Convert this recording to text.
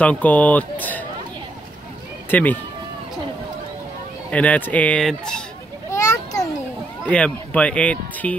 Uncle Timmy. And that's Aunt Anthony. Yeah, but Aunt T.